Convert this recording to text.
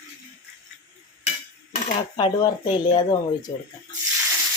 നമുക്ക് ആ കടുവറുത്തയില്ലേ, അതും അങ്ങ് ഒഴിച്ച് കൊടുക്കാം.